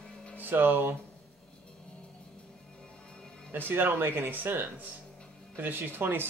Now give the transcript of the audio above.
So, now see, that don't make any sense. Because if she's 26.